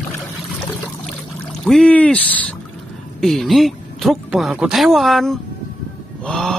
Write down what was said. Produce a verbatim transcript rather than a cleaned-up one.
Wis, ini truk pengangkut hewan. Wow.